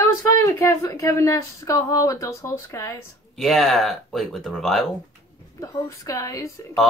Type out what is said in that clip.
It was funny with Kevin Nash Scott Hall with those host guys. Yeah. Wait, with the Revival? The host guys.